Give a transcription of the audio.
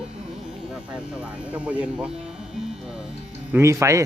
ไฟมันสว่าง จังบ่เย็นบ่ เออ มีไฟ